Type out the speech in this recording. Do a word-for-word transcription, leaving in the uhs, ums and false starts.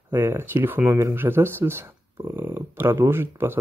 Телефон номеріңізді жазасыз, «Продолжить» басасыз.